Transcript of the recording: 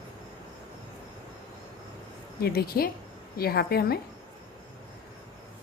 ये देखिए, यहाँ पे हमें।